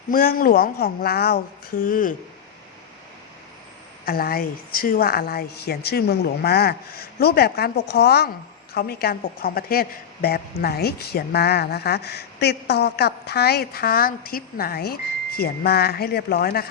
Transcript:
เมืองหลวงของลาวคือ อะไร ชื่อว่าอะไร เขียนชื่อเมืองหลวงมา รูปแบบการปกครอง เขามีการปกครองประเทศแบบไหนเขียนมานะคะ ติดต่อกับไทยทางทิศไหน เขียนมาให้เรียบร้อยนะคะ